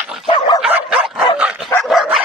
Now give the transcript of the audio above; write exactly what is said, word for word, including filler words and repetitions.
(no speech)